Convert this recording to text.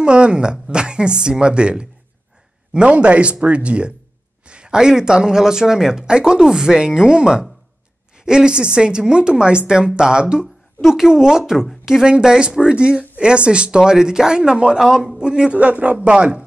Semana dá em cima dele. Não 10 por dia. Aí ele está num relacionamento. Aí quando vem uma, ele se sente muito mais tentado do que o outro, que vem 10 por dia. Essa história de que, ai, namorar homem bonito dá trabalho.